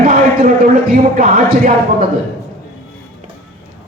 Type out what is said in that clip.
2021 திமுக ஆட்சி அதிகாரத்துக்கு வந்தது.